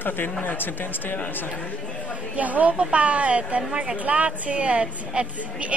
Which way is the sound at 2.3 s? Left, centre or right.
Right.